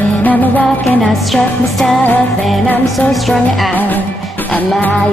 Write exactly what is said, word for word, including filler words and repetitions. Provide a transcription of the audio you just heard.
When I'm walking, I strut my stuff, and I'm so strung out. I'm high.